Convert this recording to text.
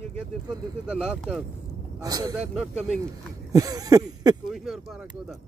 You get this one, this is the last chance. After that, not coming. Queen or Paracoda.